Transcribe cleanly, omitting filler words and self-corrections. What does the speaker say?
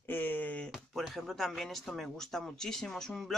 Por ejemplo, también esto me gusta muchísimo. Es un